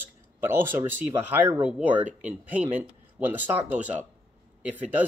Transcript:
but also receive a higher reward in payment when the stock goes up. If it does.